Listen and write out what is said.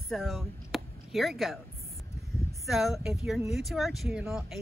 So here it goes. So if you're new to our channel,